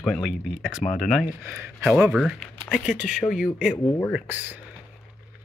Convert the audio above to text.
Consequently, the Xmod tonight. However, I get to show you it works.